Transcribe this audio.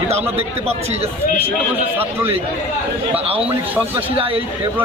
কিন্তু আমরা দেখতে পাচ্ছি যে নিষিদ্ধ ঘোষিত ছাত্রলীগ বা আওয়ামী লীগ সন্ত্রাসীরা এই ফেব্রুয়ারি।